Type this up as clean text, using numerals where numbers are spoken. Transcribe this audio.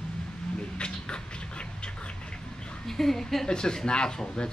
It's just natural.